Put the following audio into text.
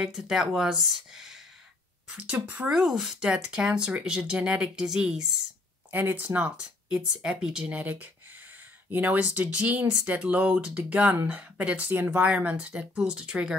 That was to prove that cancer is a genetic disease, and it's not. It's epigenetic. You know, it's the genes that load the gun, but it's the environment that pulls the trigger.